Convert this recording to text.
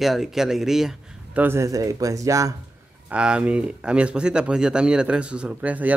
Qué alegría. Entonces, pues ya a mi esposita, pues ya también le traje su sorpresa. Ya.